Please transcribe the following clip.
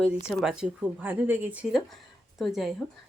দিয়েছিলাম, বাছুর খুব ভালো লেগেছিলো। তো যাই হোক।